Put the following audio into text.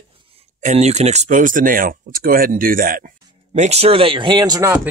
And you can expose the nail. Let's go ahead and do that. Make sure that your hands are not